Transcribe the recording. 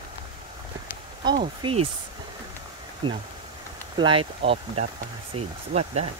Oh, fish. No. Flight of the Passage. What that?